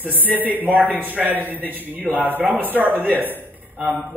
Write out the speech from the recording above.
Specific marketing strategies that you can utilize. But I'm going to start with this.